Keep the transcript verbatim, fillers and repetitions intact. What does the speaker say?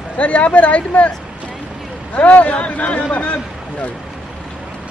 Sir यहाँ पे right में।